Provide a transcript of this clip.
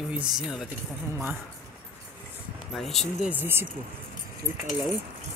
Vizinha, vai ter que arrumar. Mas a gente não desiste, pô. Talão.